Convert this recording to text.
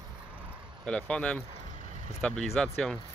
Telefonem, stabilizacją.